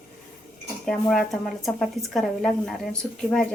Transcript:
तर त्यामुळं आता मला चपातीच करावी लागणार आहे आणि सुकी भाजी.